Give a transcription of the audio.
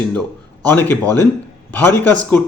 অনেকে বলেন ভারী কাজ করতে।